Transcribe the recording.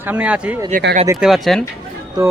সামনে আছি, এই যে কাকা দেখতে পাচ্ছেন। তো।